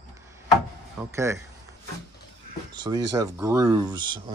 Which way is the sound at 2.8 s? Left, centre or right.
Centre.